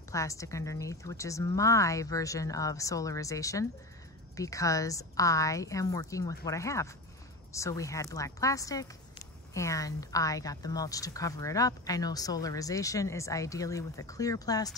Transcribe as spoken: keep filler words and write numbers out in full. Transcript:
Plastic underneath, which is my version of solarization because I am working with what I have. So we had black plastic and I got the mulch to cover it up. I know solarization is ideally with a clear plastic.